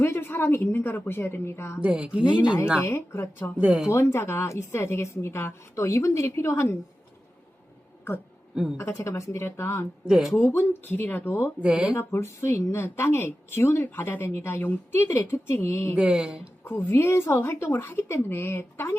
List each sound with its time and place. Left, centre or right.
0.0 s a woman's voice: left
1.9 s speech: centre
2.8 s a woman's voice: left
3.6 s speech: centre
3.9 s a woman's voice: left
8.8 s a woman's voice: left
10.0 s speech: centre
10.3 s a woman's voice: left
11.6 s speech: centre
11.9 s a woman's voice: left
16.0 s speech: centre
16.6 s a woman's voice: left